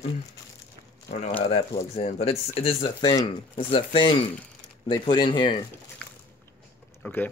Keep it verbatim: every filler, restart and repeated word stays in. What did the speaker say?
I don't know how that plugs in, but it's this is a thing. This is a thing they put in here. Okay.